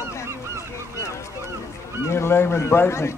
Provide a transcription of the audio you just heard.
Ian Lehman Brightman.